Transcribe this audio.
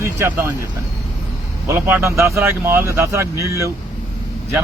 ఇచ్చేద్దామని చెప్పాను. ఉలవపాటం దసరాకి మామూలుగా దసరాకి నీళ్లు లేవు.